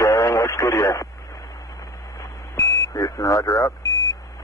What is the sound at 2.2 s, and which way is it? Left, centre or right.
Buzzer, left.